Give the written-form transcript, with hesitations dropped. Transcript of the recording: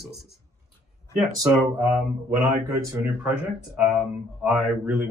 Resources. Yeah, so when I go to a new project, I really